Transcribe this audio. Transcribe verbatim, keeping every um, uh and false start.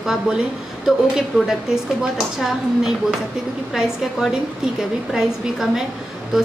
आप बोलें तो ओके प्रोडक्ट है, इसको बहुत अच्छा हम नहीं बोल सकते क्योंकि प्राइस के अकॉर्डिंग ठीक है, भी प्राइस भी कम है तो।